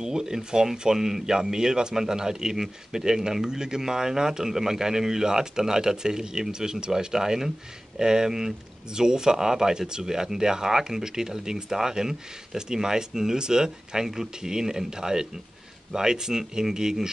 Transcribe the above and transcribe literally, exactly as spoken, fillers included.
In Form von ja, Mehl, was man dann halt eben mit irgendeiner Mühle gemahlen hat. Und wenn man keine Mühle hat, dann halt tatsächlich eben zwischen zwei Steinen, ähm, so verarbeitet zu werden. Der Haken besteht allerdings darin, dass die meisten Nüsse kein Gluten enthalten. Weizen hingegen